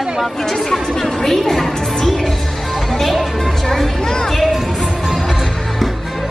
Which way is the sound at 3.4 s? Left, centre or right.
Centre.